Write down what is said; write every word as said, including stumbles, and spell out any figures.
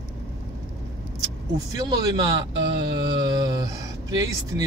U filmovima e, prije istine.